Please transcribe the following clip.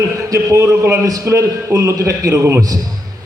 যে পৌর কল্যাণ স্কুলের উন্নতিটা কীরকম হয়েছে।